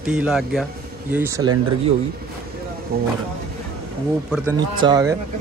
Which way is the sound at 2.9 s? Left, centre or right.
Right.